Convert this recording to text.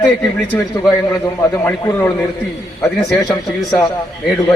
വിളിച്ചു വരുത്തുക എന്നുള്ളതും അത് മണിക്കൂറുകളോളം നിർത്തി അതിനുശേഷം ചികിത്സ നേടുക.